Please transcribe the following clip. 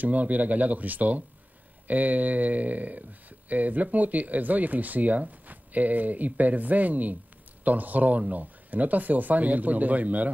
Σιμεών πήρε αγκαλιά τον Χριστό. Βλέπουμε ότι εδώ η Εκκλησία υπερβαίνει τον χρόνο. Ενώ τα θεοφάνεια έρχονται. Την 8η μέρα.